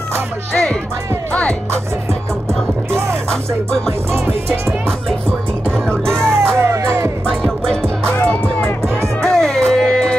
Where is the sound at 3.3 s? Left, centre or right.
Centre.